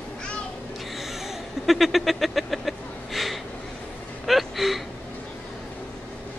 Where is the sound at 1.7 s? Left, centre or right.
Centre.